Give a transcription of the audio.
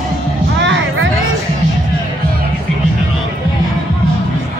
All right, ready?